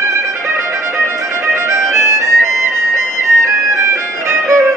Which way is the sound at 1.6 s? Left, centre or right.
Right.